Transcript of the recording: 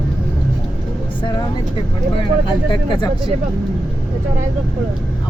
सरळ निघते पण बघ ना, हलतात का जापशे. त्याच्यावर आहे बघ फळं.